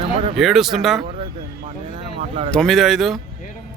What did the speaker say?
70 95.